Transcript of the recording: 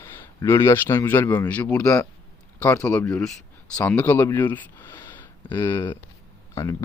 LoL gerçekten güzel bir oyuncu. Burada kart alabiliyoruz. Sandık alabiliyoruz. Hani.